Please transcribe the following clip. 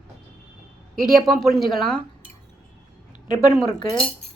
Idiyappam புழிஞ்சிக்கலாம். Ribbon முறுக்கு.